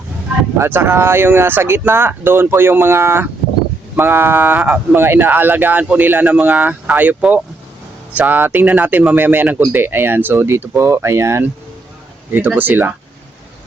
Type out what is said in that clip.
At saka yung sa gitna, doon po yung mga inaalagaan po nila ng mga hayop po. Sa tingnan natin mamaya-maya ng konti. Ayan, so dito po, ayan. Dito po sila.